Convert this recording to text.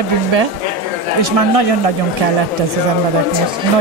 Zsebünkbe, és már nagyon-nagyon kellett ez az embereknek.